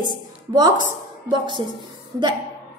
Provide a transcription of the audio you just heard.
Box, boxes. The